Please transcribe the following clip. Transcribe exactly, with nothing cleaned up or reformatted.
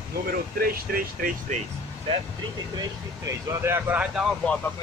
Número três três três três, certo? trinta e três trinta e três. O André agora vai dar uma volta.